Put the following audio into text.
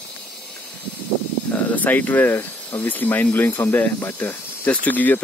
The sight were obviously mind-blowing from there, but just to give you a